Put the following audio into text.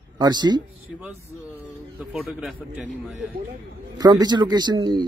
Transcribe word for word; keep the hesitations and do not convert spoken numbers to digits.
Or she? She was uh, the photographer Jenny Maya. From which location?